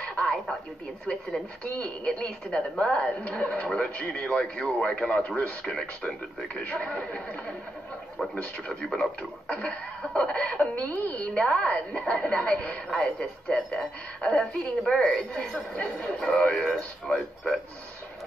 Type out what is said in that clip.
I thought you'd be in Switzerland skiing at least another month. With a genie like you, I cannot risk an extended vacation. What mischief have you been up to? Me, none. I was just feeding the birds. Oh, yes, my pets.